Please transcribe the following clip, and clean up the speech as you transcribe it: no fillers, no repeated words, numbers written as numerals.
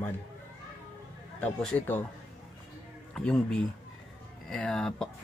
Tapos ito, yung B,